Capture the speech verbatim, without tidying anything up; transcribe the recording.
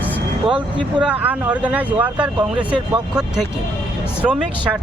All Tripura unorganised worker কংগ্রেসের পক্ষ থেকে শ্রমিক স্বার্থ।